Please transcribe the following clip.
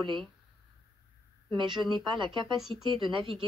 Mais je n'ai pas la capacité de naviguer.